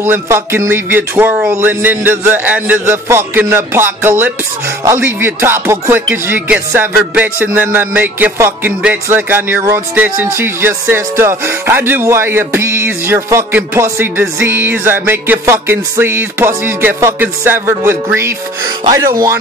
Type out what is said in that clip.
And fucking leave you twirling into the end of the fucking apocalypse. I'll leave you topple quick as you get severed, bitch, and then I make you fucking bitch lick on your own stitch, and she's your sister. How do I appease your fucking pussy disease? I make you fucking sleaze. Pussies get fucking severed with grief. I don't want